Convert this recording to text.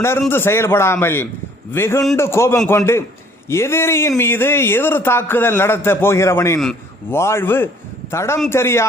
உணர்ந்து செயல்படாமல் வெகுண்டு கோபம் கொண்டு எதிரியின் மீது எதிர் தாக்குதல் நடத்த போகிறவனின் வாழ்வு தடம் தெரியா.